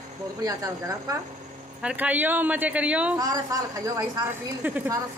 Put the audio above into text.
बहुत बढ़िया अचार हो जाएगा आपका। हर खाइयो, मजे करियो। सारा साल खाइयो भाई, सारा सील, सारा।